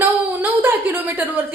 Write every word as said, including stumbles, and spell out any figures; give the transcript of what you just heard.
नऊ नऊ दहा किलोमीटरवरती.